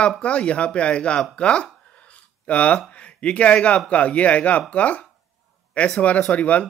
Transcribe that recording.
आपका, यहाँ पे आएगा आपका ये क्या आएगा आपका, ये आएगा आपका एस हमारा सॉरी 1।